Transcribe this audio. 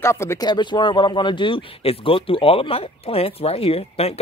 Out for the cabbageworm, what I'm going to do is go through all of my plants right here. Thank